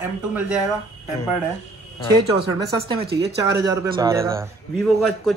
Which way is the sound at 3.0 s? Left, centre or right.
Right.